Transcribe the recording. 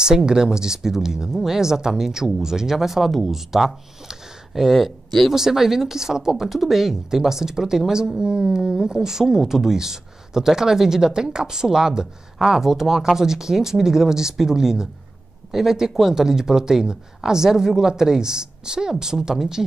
100 gramas de espirulina. Não é exatamente o uso, a gente já vai falar do uso, tá? E aí você vai vendo que você fala, pô, mas tudo bem, tem bastante proteína, mas eu não consumo tudo isso. Tanto é que ela é vendida até encapsulada. Ah, vou tomar uma cápsula de 500 miligramas de espirulina. Aí vai ter quanto ali de proteína? Ah, 0,3. Isso é absolutamente